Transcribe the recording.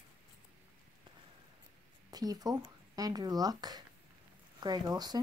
People, Andrew Luck, Greg Olsen.